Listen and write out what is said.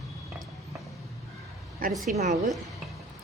அரிசி மாவு.